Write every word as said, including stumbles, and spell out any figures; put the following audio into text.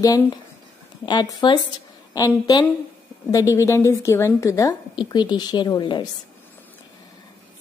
At first, and then the dividend is given to the equity shareholders.